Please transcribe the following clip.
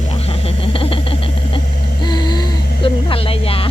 คุณภรรยา